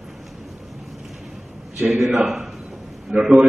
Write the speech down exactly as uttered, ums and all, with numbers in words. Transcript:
చెందిన నటోరి.